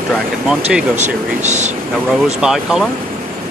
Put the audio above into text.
Dragon Montego series, the rose bicolor.